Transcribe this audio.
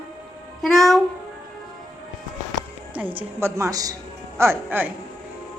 খেয়ে নাও। এই যে বদমাস, ওই ওই।